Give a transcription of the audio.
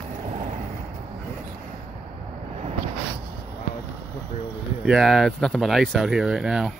Wow, it's slippery over here. Yeah, it's nothing but ice out here right now.